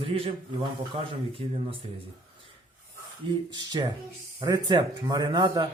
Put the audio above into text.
Зріжемо і вам покажемо, який він на срізі. І ще рецепт маринада.